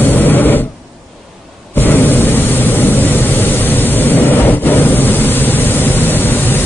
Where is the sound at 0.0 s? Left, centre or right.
Left.